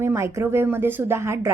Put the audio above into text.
मायक्रोवेव्हमध्ये सुद्धा हा ड्राय.